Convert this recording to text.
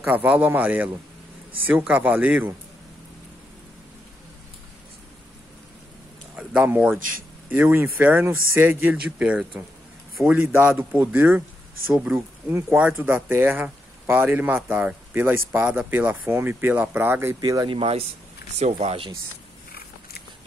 Cavalo amarelo, seu cavaleiro da morte, e o inferno segue ele de perto. Foi-lhe dado poder sobre um quarto da terra para ele matar, pela espada, pela fome, pela praga e pelos animais selvagens.